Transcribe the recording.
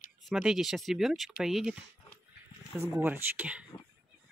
Смотрите, сейчас ребеночек поедет с горочки.